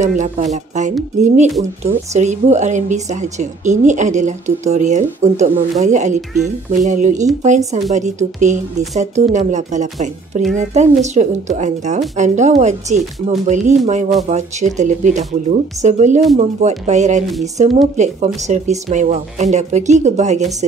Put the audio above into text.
1688, limit untuk 1000 RMB sahaja. Ini adalah tutorial untuk membayar Alipay melalui Find Somebody to Pay di 1688. Peringatan mesra untuk anda, anda wajib membeli MyWow voucher terlebih dahulu sebelum membuat bayaran di semua platform servis MyWow. Anda pergi ke bahagian.